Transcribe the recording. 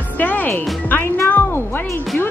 Stay. I know. Why do you do